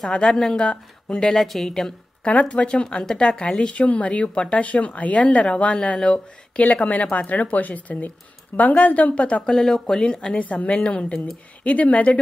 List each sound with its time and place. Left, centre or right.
0.1 s speech: centre
0.7 s speech: left
1.3 s speech: centre
2.2 s speech: left
3.8 s speech: left
6.6 s a woman's voice: left
9.5 s speech: centre
10.3 s speech: left